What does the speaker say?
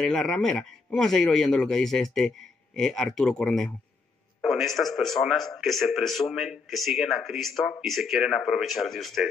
La ramera. Vamos a seguir oyendo lo que dice este Arturo Cornejo. Con estas personas que se presumen que siguen a Cristo y se quieren aprovechar de usted.